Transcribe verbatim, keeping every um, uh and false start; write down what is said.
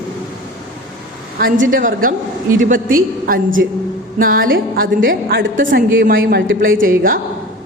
അഞ്ചിന്റെ വർഗം ഇരുപത്തി അഞ്ച്. നാല് അതിന്റെ അടുത്ത സംഖ്യയുമായി മൾട്ടിപ്ലൈ ചെയ്യുക.